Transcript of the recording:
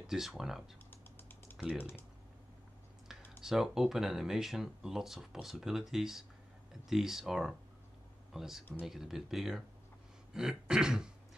This one out, clearly. So open animation, lots of possibilities. These are, let's make it a bit bigger.